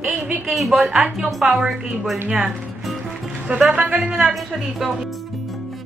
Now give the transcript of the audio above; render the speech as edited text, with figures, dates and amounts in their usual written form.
AV cable at yung power cable niya. So, tatanggalin na natin siya dito.